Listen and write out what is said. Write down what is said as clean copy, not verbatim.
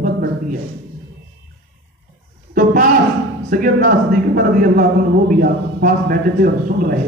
बढ़ती है। तो पास सैयदना सिद्दीक अकबर रज़ी अल्लाह अन्हु वो भी आप पास बैठे थे और सुन रहे।